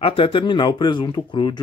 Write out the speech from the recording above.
Até terminar o presunto cru de